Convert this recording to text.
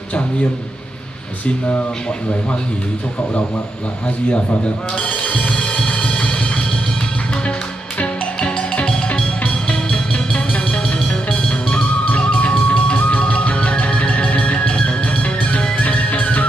Trang nghiêm. Xin mọi người hoan hỉ cho cộng đồng ạ. Là A Di Đà Phật ạ.